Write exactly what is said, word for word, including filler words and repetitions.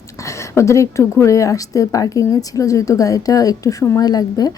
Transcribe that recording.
ওদের একটু ঘুরে আসতে পার্কিংয়ে ছিল যেহেতু গাড়িটা, একটু সময় লাগবে।